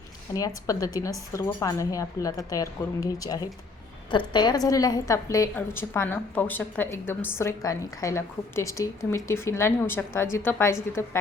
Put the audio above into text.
आणि याच पद्धतीनं सर्व पानं हे आपल्याला आता तयार करून घ्यायचे आहेत. तर तयार झालेले आहेत आपले अळूचे पानं. पाहू शकता, एकदम सुरेख आणि खायला खूप टेस्टी. तुम्ही टिफिनला नेऊ शकता, जिथं पाहिजे तिथं पॅक.